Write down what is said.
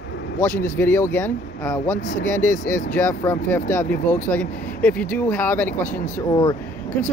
Watching this video again. Once again, this is Jeff from Fifth Avenue Volkswagen. If you do have any questions or concerns,